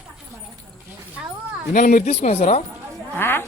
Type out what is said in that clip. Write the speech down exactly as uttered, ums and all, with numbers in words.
ఈ నెల మీరు తీసుకునేసారా?